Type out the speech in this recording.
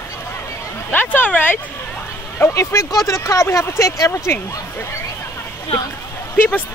That's all right. Oh, if we go to the car, we have to take everything. No. People.